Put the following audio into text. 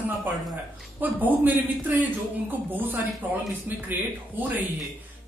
करना पड़ रहा है। और बहुत मेरे मित्र हैं जो उनको बहुत सारी प्रॉब्लम इसमें क्रिएट हो रही है।